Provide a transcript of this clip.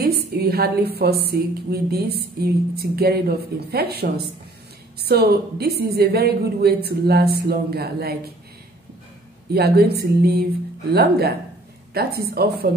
This, you hardly fall sick. With this, you to get rid of infections. So this is a very good way to last longer, like you are going to live longer. That is all from.